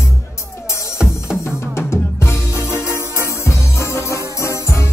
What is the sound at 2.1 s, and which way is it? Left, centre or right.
Music, left.